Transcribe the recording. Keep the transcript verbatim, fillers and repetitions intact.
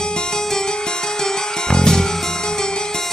(no speech)